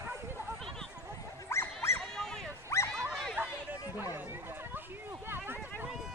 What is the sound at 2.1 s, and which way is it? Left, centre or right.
Dog, centre.